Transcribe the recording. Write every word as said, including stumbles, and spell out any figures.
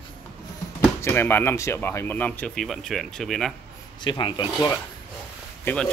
Chiếc này bán năm triệu, bảo hành một năm, chưa phí vận chuyển, chưa biến áp, ship hàng toàn quốc ạ. Phí vận chuyển.